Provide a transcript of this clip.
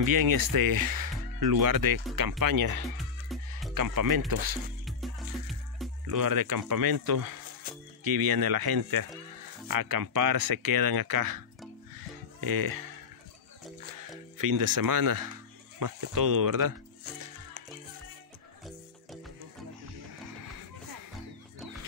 También este lugar de campaña, campamentos, lugar de campamento. Aquí viene la gente a acampar, se quedan acá fin de semana, más que todo, ¿verdad?